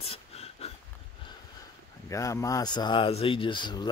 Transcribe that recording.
A guy my size, he just was